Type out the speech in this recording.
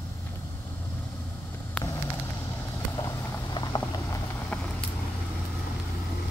(no speech)